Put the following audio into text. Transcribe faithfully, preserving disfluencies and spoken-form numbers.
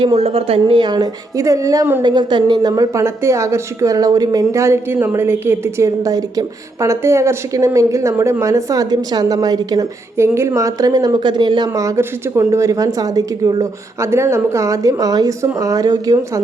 ഉള്ളവർ തന്നെയാണ്. ഇതെല്ലാം ഉണ്ടെങ്കിൽ തന്നെ നമ്മൾ പണത്തെ ആകർഷിക്കുവാനുള്ള ഒരു മെൻറ്റാലിറ്റി നമ്മളിലേക്ക് എത്തിച്ചേരുന്നതായിരിക്കും. പണത്തെ ആകർഷിക്കണമെങ്കിൽ നമ്മുടെ മനസ്സാദ്യം ശാന്തമായിരിക്കണം. എങ്കിൽ മാത്രമേ നമുക്കതിനെല്ലാം ആകർഷിച്ചു കൊണ്ടുവരുവാൻ സാധിക്കുകയുള്ളൂ. അതിനാൽ നമുക്ക് ആദ്യം ആയുസ്സും ആരോഗ്യവും.